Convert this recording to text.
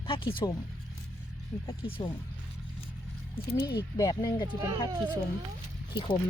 ผักขี้ส้ม มีผักขี้ส้ม มันสิมีอีกแบบหนึ่งก็จะเป็นผักขี้ส้ม ขี้ขม